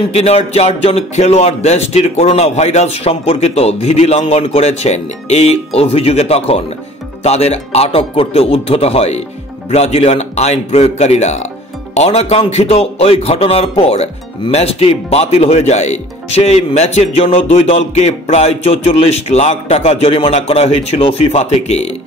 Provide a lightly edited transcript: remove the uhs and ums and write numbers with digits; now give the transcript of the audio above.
আর্জেন্টিনার চারজন খেলোয়াড় দেশটির করোনা ভাইরাস সম্পর্কিত বিধি লঙ্ঘন করেছেন। এই অভিযোগে তখন তাদের আটক করতে উদ্ধত হয় ব্রাজিলিয়ান আইন প্রয়োগকারীরা। অনাকাঙ্ক্ষিত ওই ঘটনার পর ম্যাচটি বাতিল হয়ে যায়। সেই ম্যাচের জন্য দুই দলকে প্রায় 44 লাখ টাকা জরিমানা করা হয়েছিল ফিফা থেকে।